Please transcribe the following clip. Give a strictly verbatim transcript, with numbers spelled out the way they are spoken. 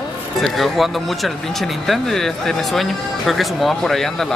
Se quedó jugando mucho en el pinche Nintendo y ya tiene sueño. Creo que su mamá por ahí anda la